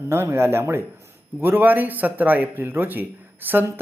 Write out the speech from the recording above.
न मिळाल्यामुळे गुरुवारी 17 एप्रिल रोजी संत.